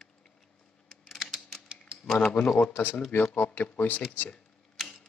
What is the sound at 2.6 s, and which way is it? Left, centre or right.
A man's voice, left.